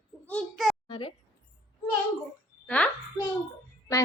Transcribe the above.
अरे. मँगो. हा. मँगो.